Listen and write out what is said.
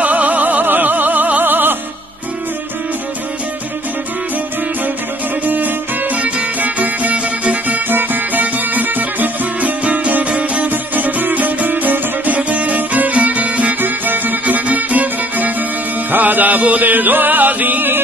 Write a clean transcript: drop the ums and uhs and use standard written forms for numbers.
Kada budeš dolazio.